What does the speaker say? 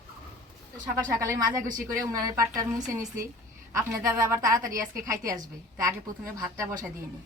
তো সকাল সকালে মাজাঘষি করে উনানের পাটটার মুছে নিছি। আপনার দাদা আবার তাড়াতাড়ি আজকে খাইতে আসবে, তা আগে প্রথমে ভাতটা বসা দিয়ে নি।